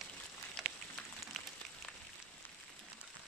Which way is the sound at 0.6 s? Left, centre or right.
Centre.